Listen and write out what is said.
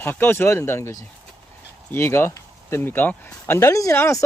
바꿔줘야 된다는 거지. 이해가 됩니까? 안 달리진 않았어.